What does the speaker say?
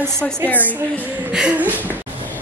It's so scary.